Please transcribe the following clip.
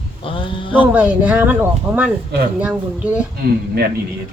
ลงไปในหามันออกของมัน เออ เป็นอย่างบุญอยู่เด้ อืมแม่นอีหลี